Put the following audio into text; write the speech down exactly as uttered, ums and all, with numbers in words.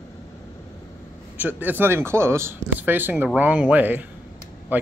It's not even close. It's facing the wrong way.